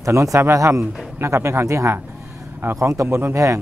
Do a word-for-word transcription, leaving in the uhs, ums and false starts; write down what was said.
ถนนสายวัฒนธรรมนะครับเป็นครั้งที่ห้า ของตำบลโพนแพง